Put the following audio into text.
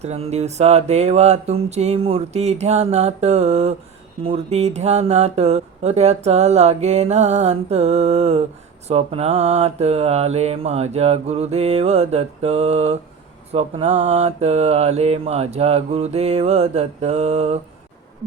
रात्रंदिवसा देवा तुमची मूर्ती ध्यानात, मूर्ती ध्यानात, त्याचा लागेना अंत. स्वप्नात आले माझ्या गुरुदेव दत्त, स्वप्नात आले माझ्या गुरुदेव दत्त.